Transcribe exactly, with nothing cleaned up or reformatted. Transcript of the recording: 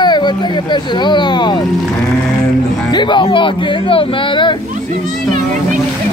Hey, we're taking pictures. Hold on. And keep on walking. It don't matter.